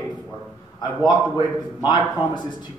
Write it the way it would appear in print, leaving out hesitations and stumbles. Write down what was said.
For. I walked away because my promises to